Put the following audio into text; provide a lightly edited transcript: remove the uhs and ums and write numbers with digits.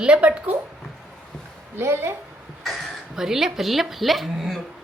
લે બટકું, લે લે, ભરી લે, ભરી લે, ભરી લે.